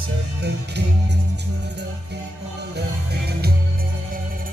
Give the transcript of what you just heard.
Said the king to the people everywhere.